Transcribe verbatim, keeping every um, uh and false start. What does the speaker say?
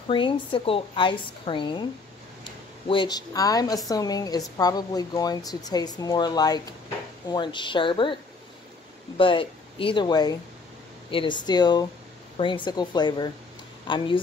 Creamsicle ice cream, which I'm assuming is probably going to taste more like orange sherbet, but either way, it is still creamsicle flavor. I'm using